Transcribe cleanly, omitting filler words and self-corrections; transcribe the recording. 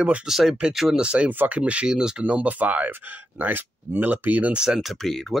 Much the same picture and the same fucking machine as the number 5. Nice millipede and centipede. What